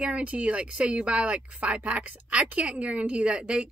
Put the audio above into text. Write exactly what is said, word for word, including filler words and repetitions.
Guarantee, like, say you buy like five packs, I can't guarantee that they